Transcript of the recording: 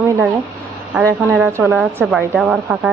লাগে। আর এখন এরা চলে যাচ্ছে, বাড়িটা আবার ফাঁকা।